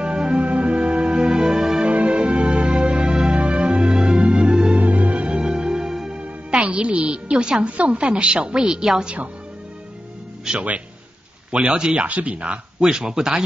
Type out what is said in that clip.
但以理又向送饭的守卫要求：守卫，我了解亚士比拿为什么不答应。